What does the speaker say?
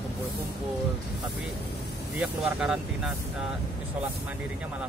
Kumpul-kumpul, tapi dia keluar karantina isolasi mandirinya malah.